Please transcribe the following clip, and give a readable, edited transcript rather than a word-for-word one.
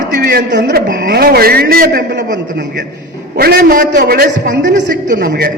ಮಾಡ್ತೀವಿ ಅಂತಂದ್ರೆ ಬಹಳ ಒಳ್ಳೆಯ ಬೆಂಬಲ ಬಂತು ನಮಗೆ, ಒಳ್ಳೆ ಮಾತು, ಒಳ್ಳೆಯ ಸ್ಪಂದನೆ ಸಿಕ್ತು ನಮಗೆ.